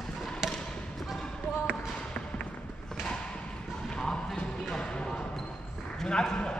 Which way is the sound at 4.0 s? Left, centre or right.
Centre.